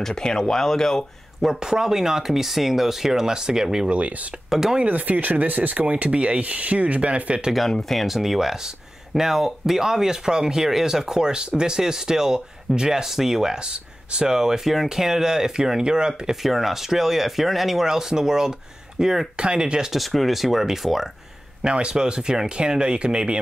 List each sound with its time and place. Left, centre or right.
0.0 s speech: centre
1.4 s speech: centre
3.9 s speech: right
4.5 s speech: centre
4.8 s speech: right
5.9 s speech: right
7.9 s speech: centre
16.4 s speech: centre; by 19.9 s right
19.9 s speech: centre
21.6 s speech: right